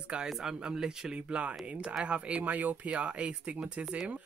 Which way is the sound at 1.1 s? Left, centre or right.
Right.